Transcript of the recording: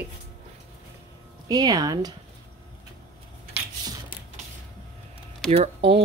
And your